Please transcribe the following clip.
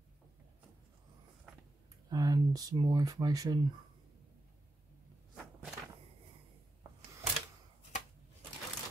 And some more information.